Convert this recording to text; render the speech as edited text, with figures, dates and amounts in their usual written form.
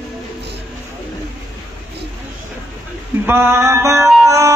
बाबा।